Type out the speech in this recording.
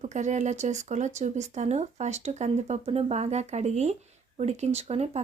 Curry ఎలా చేసుకోవాలో చూపిస్తాను. ఫస్ట్ కందిపప్పును బాగా కడిగి ఉడికించుకొని.